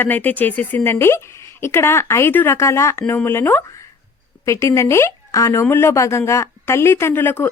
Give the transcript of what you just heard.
అయితే చేసేసిందండి. ఇక్కడ 5 రకాల నోములను పెట్టిందండి. ఆ నోముల్లో భాగంగా తల్లిదండ్రులకు